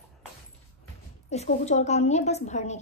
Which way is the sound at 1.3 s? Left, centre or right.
Centre.